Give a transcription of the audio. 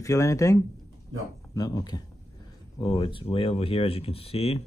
Feel anything? No. No? Okay. Oh, it's way over here, as you can see.